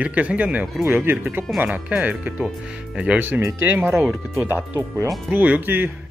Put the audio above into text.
이렇게 생겼네요. 그리고 여기 이렇게 조그만하게 이렇게 또 열심히 게임하라고 이렇게 또 놔뒀고요. 그리고 여기.